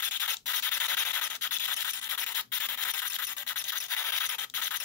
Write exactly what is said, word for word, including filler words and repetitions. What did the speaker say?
(no speech)